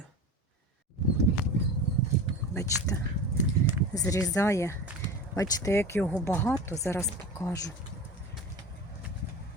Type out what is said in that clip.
Бачите, зрізає. Бачите, як його багато, зараз покажу.